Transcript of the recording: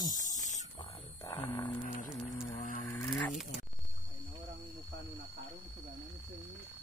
Mantap. Bener ini wangi. Ayeuna orang muka nu karung sugana nu seungit.